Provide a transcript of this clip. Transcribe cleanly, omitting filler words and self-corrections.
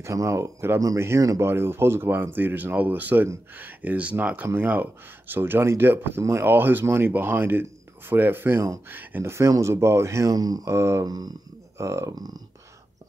Come out, because I remember hearing about it. It was supposed to come out in theaters, and all of a sudden it's not coming out. So Johnny Depp put the money, all his money behind it for that film, and the film was about him.